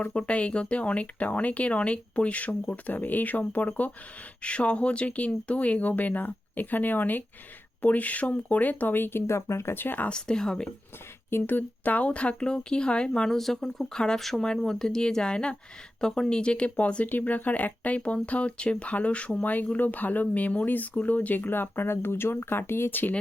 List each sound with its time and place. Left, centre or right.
0.0 s speech: centre
10.1 s speech: centre
11.3 s speech: left